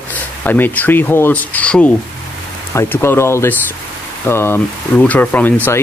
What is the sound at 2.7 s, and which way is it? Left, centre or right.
Speech, left.